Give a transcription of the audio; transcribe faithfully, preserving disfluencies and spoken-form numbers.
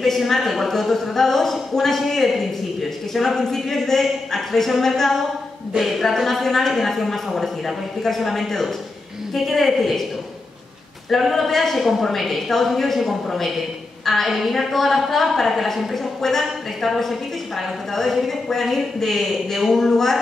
Se marca, igual que otros tratados, una serie de principios, que son los principios de acceso al mercado, de trato nacional y de nación más favorecida. Voy a explicar solamente dos. ¿Qué quiere decir esto? La Unión Europea se compromete, Estados Unidos se compromete a eliminar todas las trabas para que las empresas puedan prestar los servicios y para que los prestadores de servicios puedan ir de, de un lugar.